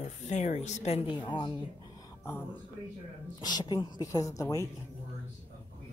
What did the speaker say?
Very spendy on shipping because of the weight.